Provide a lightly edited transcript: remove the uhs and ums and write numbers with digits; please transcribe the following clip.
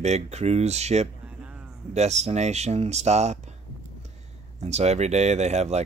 Big cruise ship destination stop. And so every day they have